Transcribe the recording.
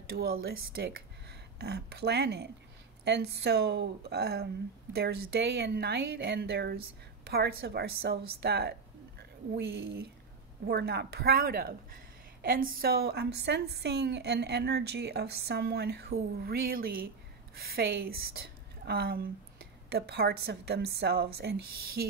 Dualistic planet. And so there's day and night, and there's parts of ourselves that we were not proud of. And so I'm sensing an energy of someone who really faced the parts of themselves and